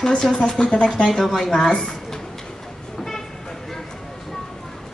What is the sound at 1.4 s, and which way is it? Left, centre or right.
Speech, centre.